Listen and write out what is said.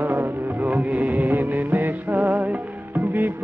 রঙিন নেশায়।